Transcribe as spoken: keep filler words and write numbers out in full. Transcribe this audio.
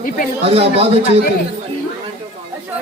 అది ఆ బాబు చేతులు.